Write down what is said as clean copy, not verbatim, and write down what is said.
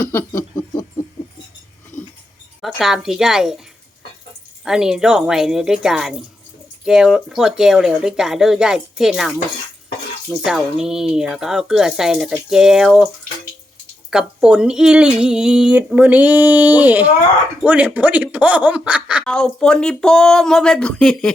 ผักกามที่ยายอันนี้ดองไว้นี่เด้อจ้านี่ แจ่ว พอแจ่วแล้วเด้อจ้าเด้อ ยายเทน้ำมื้อเช้านี่ แล้วก็เอาเกลือใส่ แล้วก็แจ่วกับป่นอีหลีดมื้อนี้ โอ้ย เนี่ยป่นอีโปม เอาป่นอีโปม บ่แม่นป่นอีหลี